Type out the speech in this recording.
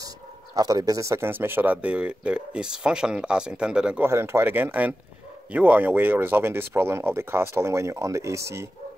After the basic settings, make sure that the is functioning as intended, and go ahead and try it again, and you are on your way resolving this problem of the car stalling when you're on the AC.